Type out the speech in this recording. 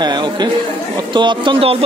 হ্যাঁ, ওকে। তো অত্যন্ত অল্প।